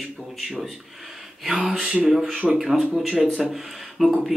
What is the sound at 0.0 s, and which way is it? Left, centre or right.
Speech, centre.